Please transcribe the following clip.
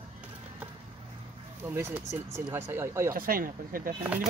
Vamos ver se ele vai sair. Olha, olha. Tá saindo, pode ser, tá saindo.